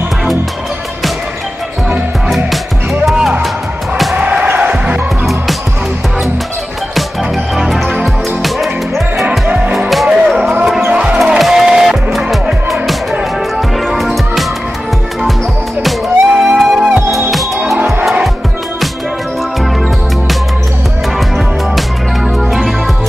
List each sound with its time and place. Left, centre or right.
2.2 s music: centre
4.2 s music: right
7.5 s music: centre
10.9 s music: centre
11.3 s music: centre
15.8 s music: centre
21.7 s music: centre